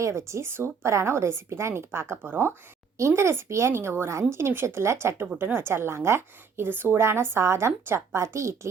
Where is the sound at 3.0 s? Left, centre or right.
Right.